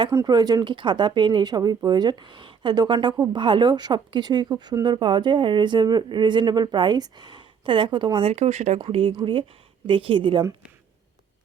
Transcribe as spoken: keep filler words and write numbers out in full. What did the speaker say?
এখন প্রয়োজন কি খাতা, পেন, এইসবই প্রয়োজন। দোকানটা খুব ভালো, সব কিছুই খুব সুন্দর পাওয়া যায় আর রিজনেবল প্রাইস। তা দেখো, তোমাদেরকেও সেটা ঘুরিয়ে ঘুরিয়ে দেখিয়ে দিলাম।